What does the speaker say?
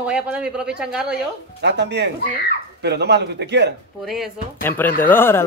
Voy a poner mi propio changarro yo. Ah, también. Sí. Pero no más lo que usted quiera. Por eso. Emprendedora.